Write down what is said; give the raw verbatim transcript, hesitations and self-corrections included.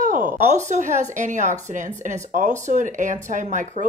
Also has antioxidants and is also an antimicrobial.